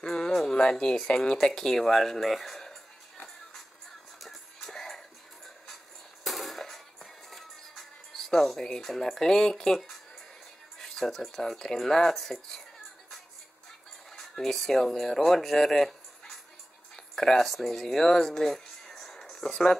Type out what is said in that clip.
Ну, надеюсь, они не такие важные. Снова какие-то наклейки. Что-то там 13. Веселые Роджеры. Красные звезды. Несмотря